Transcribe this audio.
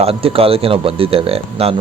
ಅಂತ್ಯಕಾಲಕ್ಕೆ ನಾವು ಬಂದಿದ್ದೇವೆ. ನಾನು.